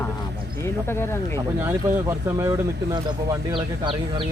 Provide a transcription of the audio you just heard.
വണ്ടിയിലോട്ട് കയറാൻ. അപ്പൊ ഞാനിപ്പോ കുറച്ച് സമയം ഇവിടെ നിൽക്കുന്നുണ്ട്. അപ്പൊ വണ്ടികളൊക്കെ കറങ്ങി കറങ്ങി.